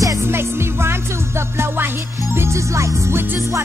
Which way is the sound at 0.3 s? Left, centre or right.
Right.